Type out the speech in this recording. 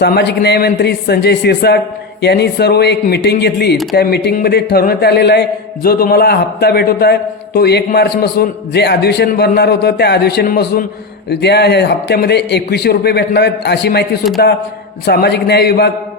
सामाजिक न्यायमंत्री संजय शिरसाट यांनी सर्व एक मीटिंग घेतली. त्या मीटिंगमध्ये ठरवण्यात आलेलं आहे, जो तुम्हाला हप्ता भेटत आहे तो 1 मार्चपासून जे अधिवेशन भरणार होतं त्या अधिवेशनपासून त्या हप्त्यामध्ये 2100 रुपये भेटणार आहेत, अशी माहितीसुद्धा सामाजिक न्याय विभाग.